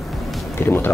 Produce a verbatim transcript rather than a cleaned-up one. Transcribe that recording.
Queremos trabajar.